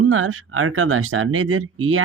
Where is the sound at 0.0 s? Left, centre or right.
Right.